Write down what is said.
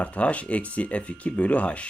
Artı h eksi f2 bölü h.